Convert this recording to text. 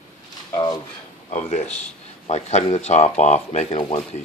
of this by cutting the top off, making a 1T.